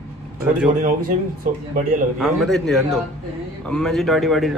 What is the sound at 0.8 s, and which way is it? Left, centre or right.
Speech, right.